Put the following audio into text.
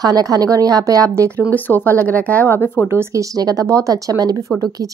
खाना खाने का। और यहाँ पे आप देख रहे होंगे सोफा लग रखा है, वहाँ पे फोटोज खींचने का था, बहुत अच्छा, मैंने भी फोटो खींची।